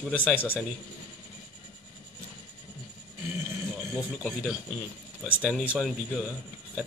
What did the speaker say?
Shoulder size, Sandy. Wow, both look confident. But Stanley's one bigger.